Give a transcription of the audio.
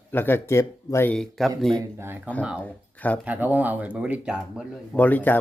แล้วก็เก็บไว้กับนี่ เก็บไว้ได้เขามาเอา ครับ ถ้าเขาบ่เอาไปบริจาคเบิดเลย บริจาค